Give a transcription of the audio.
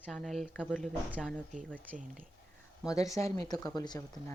Channel కబుర్లు with జానుకి వచ్చేయండి. మొదటిసారి మీతో కబుర్లు చెబుతున్నాను.